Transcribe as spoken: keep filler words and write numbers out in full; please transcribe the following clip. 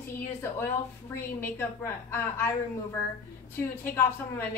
To use the oil-free makeup uh, eye remover to take off some of my